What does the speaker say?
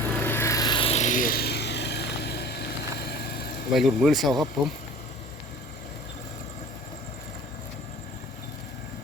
นี่ วัยรุ่นมื้อเช้าครับผม